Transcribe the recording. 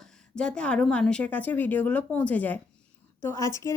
যাতে আরও মানুষের কাছে ভিডিওগুলো পৌঁছে যায়। তো আজকের